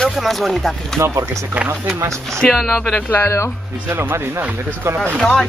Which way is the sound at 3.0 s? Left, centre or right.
Left.